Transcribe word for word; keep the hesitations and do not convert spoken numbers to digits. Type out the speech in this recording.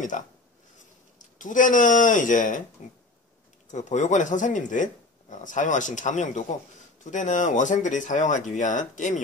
두 대는 이제 그 보육원의 선생님들 어, 사용하신 사무용도고, 두 대는 원생들이 사용하기 위한 게임.